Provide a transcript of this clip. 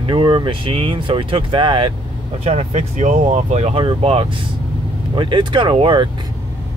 Newer machine, so we took that. I'm trying to fix the old one for like $100. It's gonna work.